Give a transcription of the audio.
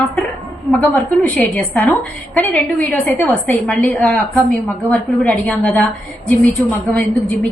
After మగ్గం వర్కులు share చేస్తాను. కానీ రెండు వీడియోస్ అయితే వస్తాయి. మళ్ళీ అక్క మేము మగ్గం వర్కులు కూడా అడిగాం కదా, జిమ్మిచూ మగ్గం ఎందుకు జిమ్మి.